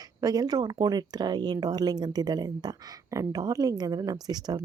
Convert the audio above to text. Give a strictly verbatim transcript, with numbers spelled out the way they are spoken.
ಇವಾಗ ಎಲ್ಲರೂ ಅಂದ್ಕೊಂಡಿರ್ತೀರ ಏನು ಡಾರ್ಲಿಂಗ್ ಅಂತಿದ್ದಾಳೆ ಅಂತ. ನಾನು ಡಾರ್ಲಿಂಗ್ ಅಂದರೆ ನಮ್ಮ ಸಿಸ್ಟರ್.